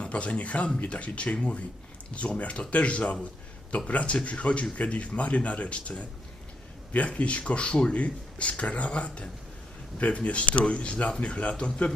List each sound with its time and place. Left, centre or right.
0.0 s speech: left